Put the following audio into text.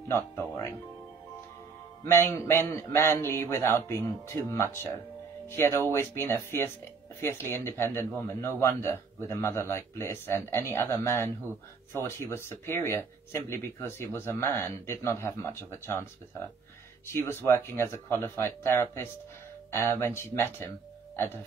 Not boring. Manly without being too macho. She had always been a fiercely independent woman. No wonder, with a mother like Bliss, and any other man who thought he was superior simply because he was a man did not have much of a chance with her. She was working as a qualified therapist when she'd met him at a